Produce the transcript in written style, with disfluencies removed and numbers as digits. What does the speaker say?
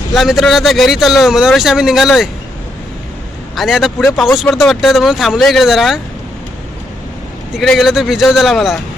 चला मित्रांनो, आता घरी चाललो. मनोरशी आम्ही निघालोय आणि आता पुढे पाऊस पडतो वाटतं, म्हणून थांबलो इकडे जरा. तिकडे गेलो तर भिजव झाला मला.